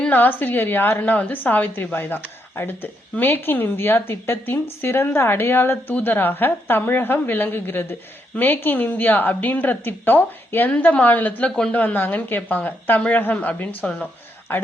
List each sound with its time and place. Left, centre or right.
0.1 s a woman's voice: left
11.8 s a woman's voice: left